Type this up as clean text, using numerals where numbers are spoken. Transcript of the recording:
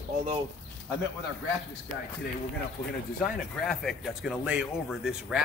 Although I met with our graphics guy today, we're gonna design a graphic that's gonna lay over this.